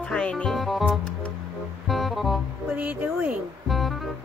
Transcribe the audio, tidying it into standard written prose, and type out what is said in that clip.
Tiny. What are you doing?